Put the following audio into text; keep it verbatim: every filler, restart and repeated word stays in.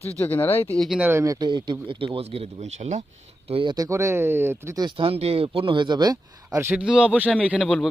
তৃতীয় কিনারায়, এই কিনারায় আমি একটা একটি একটি কবজ গেড়ে দেবো ইনশাল্লাহ। তো এতে করে তৃতীয় স্থানটি পূর্ণ হয়ে যাবে। আর সেটি অবশ্যই আমি এখানে বলবো।